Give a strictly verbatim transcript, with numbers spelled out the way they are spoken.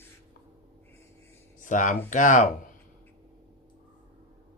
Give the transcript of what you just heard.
สามเก้า